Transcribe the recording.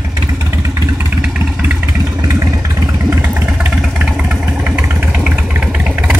(no speech)